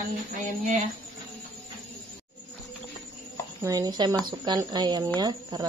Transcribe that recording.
Ayamnya ya. Nah, ini saya masukkan ayamnya karena